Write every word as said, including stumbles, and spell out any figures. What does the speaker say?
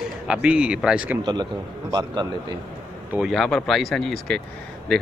अभी प्राइस के मुतल्लिक बात कर लेते हैं। तो यहाँ पर प्राइस है जी इसके। देख।